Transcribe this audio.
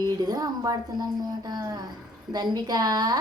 వేడిగా అంబాడుతున్నాను అనమాట. ధన్విక.